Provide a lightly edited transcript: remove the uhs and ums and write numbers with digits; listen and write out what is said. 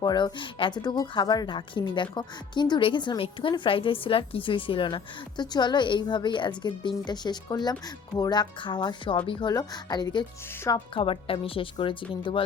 পরেও এতটুকু খাবার রাখিনি দেখো, কিন্তু রেখেছিলাম একটুখানি ফ্রাইড রাইস ছিল, আর কিছুই ছিল না। তো চলো এইভাবেই আজকের দিনটা শেষ করলাম। ঘোরা খাওয়া সবই হলো, আর এদিকে সব খাবারটা আমি শেষ করেছি কিন্তু। বল।